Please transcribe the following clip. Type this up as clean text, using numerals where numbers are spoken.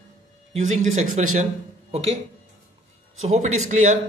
using this expression. Okay, so hope it is clear.